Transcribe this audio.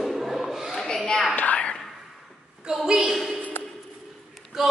Okay, now. Tired. Go wee. Go.